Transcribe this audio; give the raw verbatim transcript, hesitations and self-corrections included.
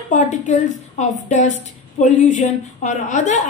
Particles of dust, pollution or other.